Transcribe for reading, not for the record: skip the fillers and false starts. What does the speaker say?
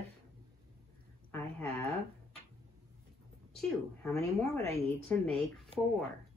I have 2, how many more would I need to make 4?